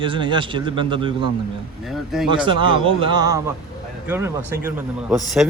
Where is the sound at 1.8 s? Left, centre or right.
Centre.